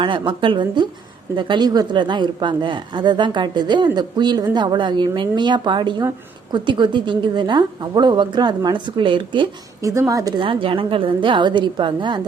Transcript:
மக்கள் வந்து இந்த கலியுகத்தில் தான் இருப்பாங்க. அதை தான் காட்டுது. அந்த குயில் வந்து அவ்வளோ மென்மையாக பாடியும் கொத்தி கொத்தி திங்குதுன்னா அவ்வளோ வக்ரம் அது மனசுக்குள்ளே இருக்குது. இது மாதிரி தான் ஜனங்கள் வந்து அவதரிப்பாங்க. அந்த.